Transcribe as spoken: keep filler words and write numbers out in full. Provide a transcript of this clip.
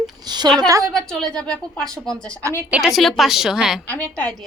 ষোলোটা। আঠারো এবার চলে যাবে আপু পাঁচশো পঞ্চাশ। আমি একটা এটা ছিল পাঁচশো, হ্যাঁ। আমি একটা আইডিয়া।